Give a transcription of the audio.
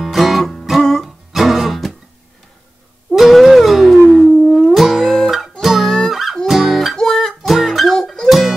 (no speech)